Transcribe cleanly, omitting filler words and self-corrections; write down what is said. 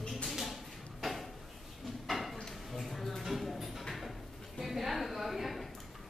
Estoy esperando todavía.